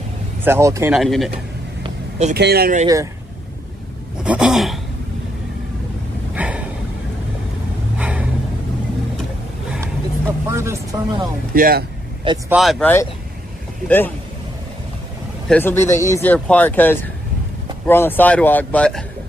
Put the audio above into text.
It's that whole canine unit. There's a canine right here. It's the furthest terminal. Yeah, it's 5, right? This will be the easier part because we're on the sidewalk, but.